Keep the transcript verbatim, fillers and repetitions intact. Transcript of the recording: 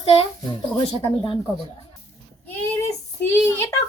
তোর সাথে আমি গান করবো না। এরে সি, এটা।